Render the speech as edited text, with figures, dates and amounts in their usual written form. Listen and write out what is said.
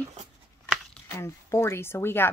And 40. So we got